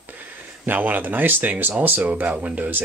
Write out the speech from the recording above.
Now, one of the nice things also about Windows